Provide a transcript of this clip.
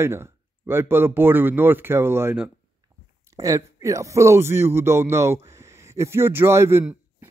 Right by the border with North Carolina. And, you know, for those of you who don't know, if you're driving